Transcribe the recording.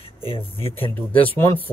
If you can do this one.